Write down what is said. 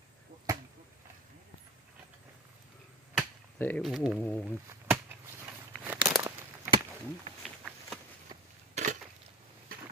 Rễ u u.